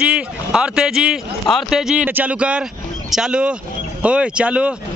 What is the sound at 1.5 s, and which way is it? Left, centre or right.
Speech, centre.